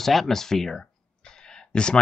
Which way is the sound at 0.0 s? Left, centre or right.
Centre.